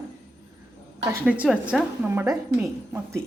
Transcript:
കഷ്ണിച്ച് വെച്ച നമ്മുടെ മീൻ മത്തി.